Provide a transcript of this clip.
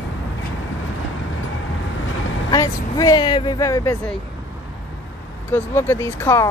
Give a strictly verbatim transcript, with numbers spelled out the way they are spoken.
And it's very, very busy. Because look at these cars.